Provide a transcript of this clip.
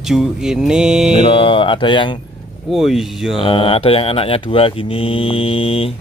Ini loh, ada yang Oh iya. Ada yang anaknya dua gini.